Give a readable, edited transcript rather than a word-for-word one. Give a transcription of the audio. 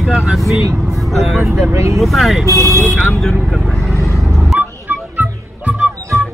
का आदमी होता है वो काम जरूर करता है।